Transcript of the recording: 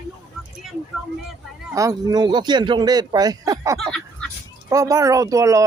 เอาหนูก็เขียนตรงเดชไป ก็บ้านเราตัวลอย